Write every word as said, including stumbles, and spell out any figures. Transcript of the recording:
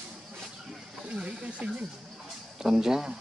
សន្យា។